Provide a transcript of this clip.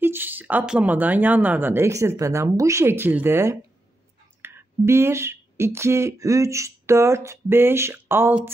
Hiç atlamadan, yanlardan eksiltmeden bu şekilde 1, 2, 3, 4, 5, 6,